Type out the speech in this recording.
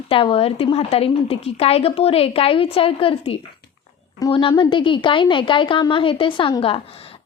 त्यावर ती म्हातारी म्हणते की काय गं पोरे, काय विचार करती? मोना म्हणते की काय नाही, काय काम आहे ते सांगा.